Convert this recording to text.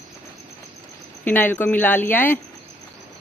Phenyl को मिला लिया है।